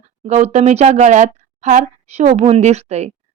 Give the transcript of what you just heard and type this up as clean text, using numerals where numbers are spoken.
गौतमीच्या गळ्यात फार शोभून दिसतंय.